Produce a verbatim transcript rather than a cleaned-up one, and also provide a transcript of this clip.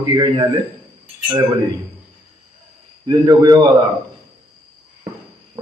നോക്കിക്കഴിഞ്ഞാൽ അതേപോലെ ഇരിക്കും. ഇതിന്റെ ഉപയോഗം അതാണ്.